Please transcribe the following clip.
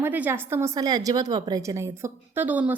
मध्ये जास्त मसाले अजिबात वापरायचे नाहीत, फक्त 2.